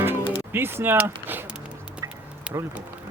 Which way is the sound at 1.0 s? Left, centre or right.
Right.